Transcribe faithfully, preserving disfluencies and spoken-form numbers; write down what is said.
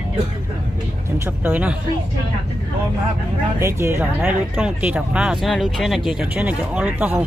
Mình sắp tới nè. Cái chị rồi đây lúc trong thì đọc ra thế là lúc trên là chị cho trên là cho lúc tao.